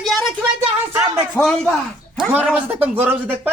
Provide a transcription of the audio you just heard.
আরে কি ভাই দেখাইছ? বাবা ঘরে বসে দেখতাম, ঘরে বসে দেখতাম।